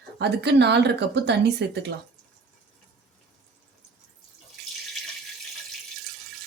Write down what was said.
அதுக்கு 4.5 கப்பு தண்ணி சேர்த்துக்கலாம்.